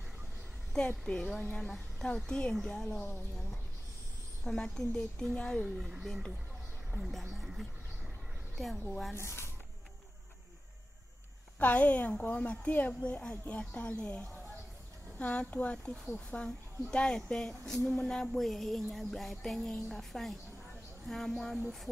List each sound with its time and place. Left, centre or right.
0.7 s a woman's voice: centre
2.5 s music: centre
4.5 s a woman's voice: centre
5.7 s speech: centre
6.0 s music: centre
8.5 s music: centre
9.1 s speech: left
11.6 s speech: left
16.8 s a woman's voice: centre
17.8 s music: centre